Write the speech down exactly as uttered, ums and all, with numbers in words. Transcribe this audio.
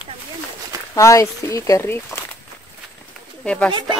Ay, sí, qué rico. Es bastante.